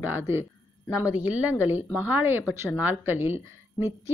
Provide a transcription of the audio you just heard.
கூடாது. நமது இல்லங்களில் மகாலயபட்ச நாட்களில் நித்திய.